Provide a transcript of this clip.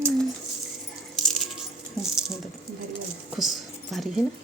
खुश भारी है ना।